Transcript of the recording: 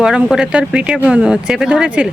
গরম করে তোর পিঠে চেপে ধরেছিল।